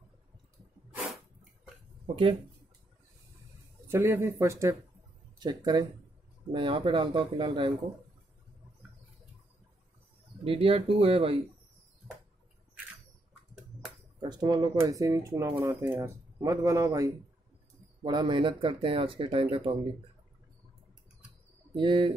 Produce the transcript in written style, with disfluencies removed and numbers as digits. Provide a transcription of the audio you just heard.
Okay, चलिए फिर first step check करें। मैं यहाँ पे डालता हूँ फिलहाल रैम को। DDR2 है भाई, कस्टमर लोग को ऐसे नहीं चूना बनाते हैं यार, मत बनाओ भाई, बड़ा मेहनत करते हैं आज के टाइम पे पब्लिक। ये।